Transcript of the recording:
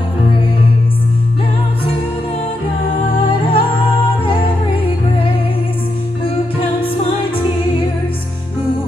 Grace. Now to the God of every grace, who counts my tears, who